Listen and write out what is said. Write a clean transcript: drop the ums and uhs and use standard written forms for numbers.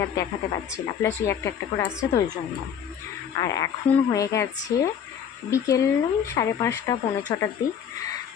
আর দেখাতে পারছি না, প্লাস ওই একটা একটা করে আসছে তো ওই জন্য। আর এখন হয়ে গেছে বিকেল ওই 5:30 5:45টার দিক।